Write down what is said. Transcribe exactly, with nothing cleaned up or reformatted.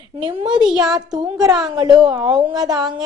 நிம்மதியா தூங்குறாங்களோ அவங்க தாங்க.